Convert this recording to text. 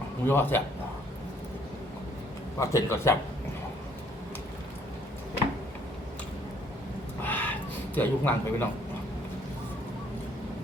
หมูยอแซ่บ ปลาเส้นก็แซ่บ เจืออยู่ข้างล่างไปพี่น้อง